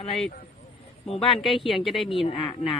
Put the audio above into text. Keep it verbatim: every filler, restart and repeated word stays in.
อะไร หมู่บ้านใกล้เคียงจะได้มีอ่ะน้